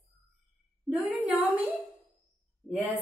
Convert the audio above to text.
Do you know me? Yes.